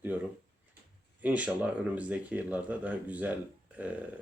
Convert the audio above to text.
Diyorum. İnşallah önümüzdeki yıllarda daha güzel.